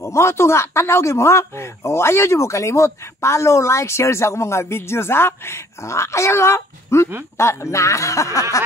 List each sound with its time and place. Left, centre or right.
0.0 s speech: left